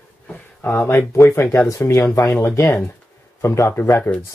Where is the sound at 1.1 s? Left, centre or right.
Left.